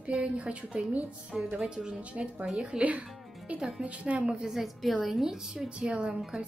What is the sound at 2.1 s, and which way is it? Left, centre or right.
Speech, right.